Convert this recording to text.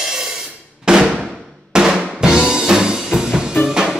(no speech)